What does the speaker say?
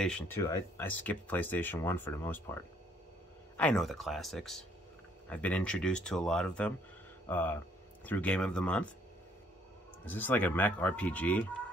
PlayStation 2. I skipped PlayStation 1 for the most part. I know the classics. I've been introduced to a lot of them through Game of the Month. Is this like a mech RPG?